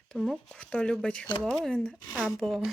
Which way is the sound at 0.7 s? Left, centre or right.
Centre.